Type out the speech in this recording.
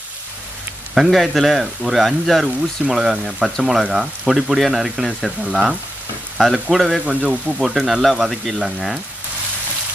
வெங்காயத்தில் ஒரு 5-6 ஊசி மிளகாங்க, பச்சை மிளகா பொடி பொடியாக நறுக்குன்னு சேர்த்துடலாம். அதில் கூடவே கொஞ்சம் உப்பு போட்டு நல்லா வதக்கிடலாங்க.